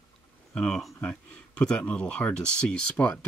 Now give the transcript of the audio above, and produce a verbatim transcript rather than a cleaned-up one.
I know I put that in a little hard to see spot.